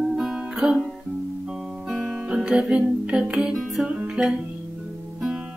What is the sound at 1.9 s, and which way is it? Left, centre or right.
Music, centre.